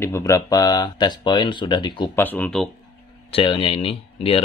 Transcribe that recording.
Di beberapa test point sudah dikupas untuk gelnya ini. Di.